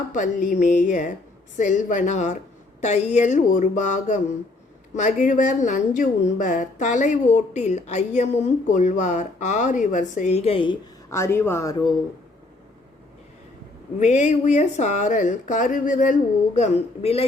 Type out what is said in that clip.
பள்ளி மேய செல்வனார் தையல் ஒருபாகம் மகிழ்வர் நஞ்சு உண்பர் தலை ஓட்டில் ஐயமும் கொள்வார் ஆர் இவர் செய்கை அறிவாரோ. வேய்உயர் சாரல் கருவிரல் ஊகம் விளை.